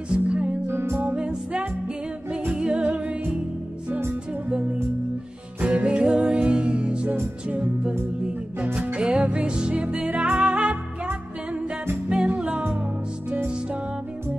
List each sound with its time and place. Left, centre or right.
0.1 s music: right
0.7 s music: right
1.1 s music: right
5.6 s music: right
12.1 s music: centre